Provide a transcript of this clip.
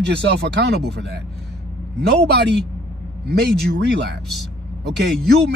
Yourself accountable for that. Nobody made you relapse. Okay, you